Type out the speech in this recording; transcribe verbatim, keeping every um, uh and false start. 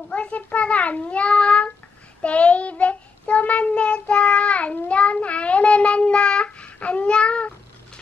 보고 싶어서 안녕. 내일 또 만나자. 안녕. 다음에 만나. 안녕.